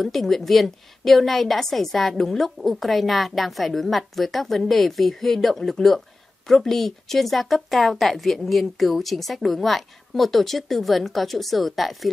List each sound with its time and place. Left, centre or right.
0.0 s a woman's voice: centre